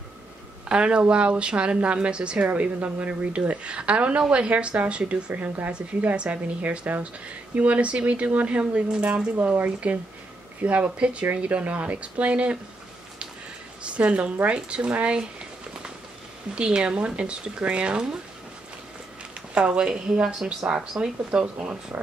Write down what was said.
I don't know why I was trying to not mess his hair up, even though I'm going to redo it. I don't know what hairstyle I should do for him, guys. If you guys have any hairstyles you want to see me do on him, leave them down below. Or you can, if you have a picture and you don't know how to explain it, send them right to my DM on Instagram. Oh wait, he got some socks. Let me put those on first.